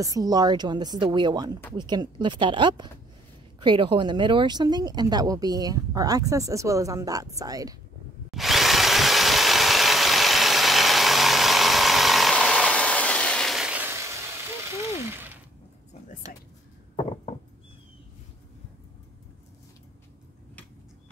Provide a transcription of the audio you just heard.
This large one, this is the wheel one. We can lift that up, create a hole in the middle or something, and that will be our access as well as on that side. It's on this side.